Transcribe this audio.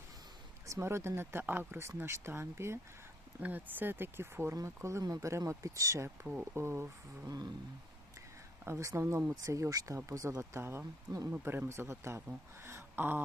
Смородина та агрус на штамбі. Це такі форми, коли ми беремо підщепу, в основному це йошта або золотава. Ну, ми беремо золотаву. А